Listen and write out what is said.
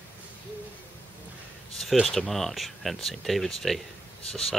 It's the 1st of March, hence St. David's Day. It's a